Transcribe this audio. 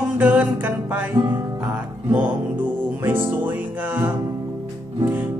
เดินกันไป อาจมองดูไม่สวยงาม